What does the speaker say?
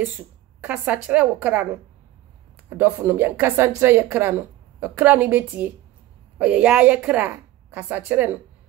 Yesu, kasa kyerɛ wo kra no. Adɔfo nom, yɛnkasa nkyerɛ yɛ kra no. Ɔkra no bɛtie. Ɔyɛ yɛayɛ kra. Kasa kyerɛ no.